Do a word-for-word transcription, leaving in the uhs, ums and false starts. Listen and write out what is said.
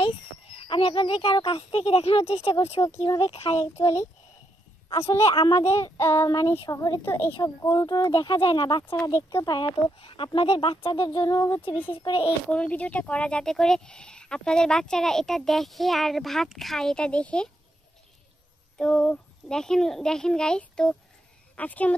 আমি আপনাদেরকে আরও কাছ থেকে দেখানোর চেষ্টা করছি ও কীভাবে খায়। অ্যাকচুয়ালি আসলে আমাদের মানে শহরে তো এইসব গরু টরু দেখা যায় না, বাচ্চারা দেখতেও পায় না। তো আপনাদের বাচ্চাদের জন্য হচ্ছে বিশেষ করে এই গরুর ভিডিওটা করা, যাতে করে আপনাদের বাচ্চারা এটা দেখে আর ভাত খায় এটা দেখে। তো দেখেন দেখেন গাইস, তো আজকের মতো।